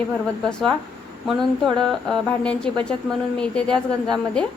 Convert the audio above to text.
भरवत बसवा, म्हणून थोडं भांड्यांची बचत म्हणून मी इथे त्याच गंजामध्ये.